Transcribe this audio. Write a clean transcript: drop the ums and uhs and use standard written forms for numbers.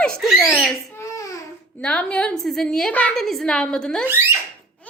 Açtınız? İnanmıyorum size. Niye benden izin almadınız?